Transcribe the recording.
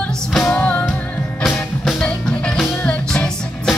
Is for making electricity.